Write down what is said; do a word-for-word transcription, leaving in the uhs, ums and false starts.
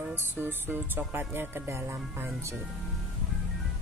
Susu coklatnya ke dalam panci.